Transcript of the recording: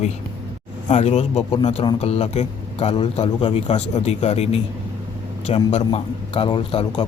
આજરોજ બપોરના 3 કલાકે કાલોલ તાલુકા વિકાસ અધિકારીની ચેમ્બરમાં કાલોલ તાલુકા.